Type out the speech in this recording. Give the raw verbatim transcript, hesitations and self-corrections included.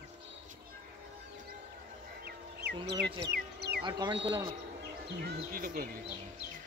সুন্দর হয়েছে, আর কমেন্ট করলাম না। তুই তো করে দিলি কমেন্ট।